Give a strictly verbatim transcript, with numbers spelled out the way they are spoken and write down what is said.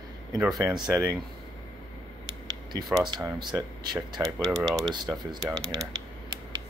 Indoor fan setting, defrost time, set check type, whatever all this stuff is down here.